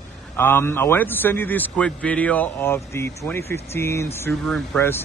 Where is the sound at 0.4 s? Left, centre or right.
Centre.